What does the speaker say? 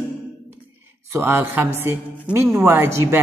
سؤال 5: من واجبات.